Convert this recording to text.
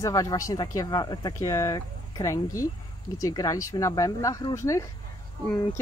Właśnie takie kręgi, gdzie graliśmy na bębnach różnych.